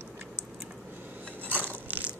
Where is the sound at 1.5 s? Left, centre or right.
Right.